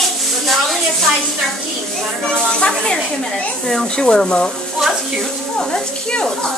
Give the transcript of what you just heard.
But they're only a size 13, so I don't know how long they're gonna Talk to me in a few minutes. Yeah, she'll wear them out. Well, that's cute. Oh, that's cute.